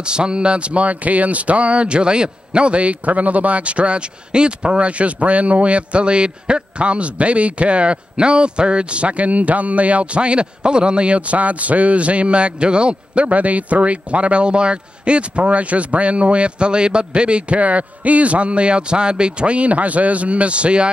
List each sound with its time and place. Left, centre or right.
0.0 s speech: right